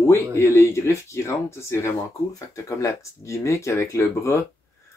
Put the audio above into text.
Oui, et les griffes qui rentrent, c'est vraiment cool. Fait que t'as comme la petite gimmick avec le bras.